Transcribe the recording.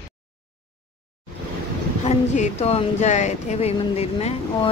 हाँ जी, तो हम जाए थे भाई मंदिर में। और।